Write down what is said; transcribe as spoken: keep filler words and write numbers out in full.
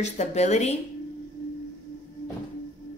Stability.